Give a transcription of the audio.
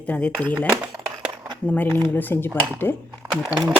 ஏற்றுனதே தெரியல. இந்த மாதிரி நீங்களும் செஞ்சு பார்த்துட்டு உங்கள் கமெண்ட்ஸ்.